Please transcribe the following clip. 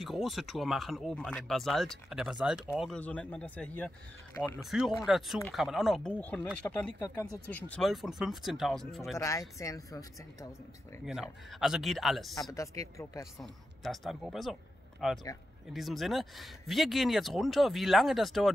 Die große Tour machen, oben an dem Basalt, an der Basaltorgel, so nennt man das ja hier. Und eine Führung dazu kann man auch noch buchen. Ne? Ich glaube, da liegt das Ganze zwischen 12.000 und 15.000 Forint. 13.000, 15.000 Forint. Genau. Also geht alles. Aber das geht pro Person. Das dann pro Person. Also, ja. In diesem Sinne, wir gehen jetzt runter. Wie lange das dauert,